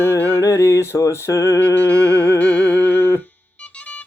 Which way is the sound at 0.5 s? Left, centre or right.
Left.